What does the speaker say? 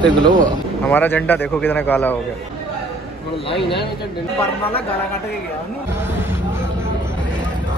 हमारा झंडा देखो कितना काला हो गया।